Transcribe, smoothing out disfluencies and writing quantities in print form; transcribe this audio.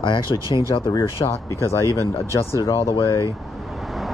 I actually changed out the rear shock because I even adjusted it all the way.